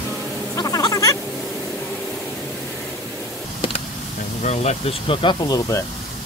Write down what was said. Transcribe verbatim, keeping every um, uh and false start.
And we're gonna let this cook up a little bit.